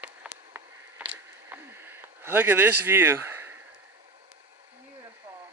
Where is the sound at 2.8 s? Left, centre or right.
Centre.